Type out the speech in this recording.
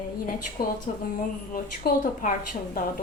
Yine çikolatalı, muzlu, çikolata parçalı daha.